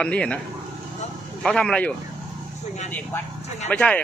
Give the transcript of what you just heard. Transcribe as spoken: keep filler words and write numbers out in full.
อนที่เห็นนะ เขาทำอะไรอยู่ ช่วยงานเอกวัด ไม่ใช่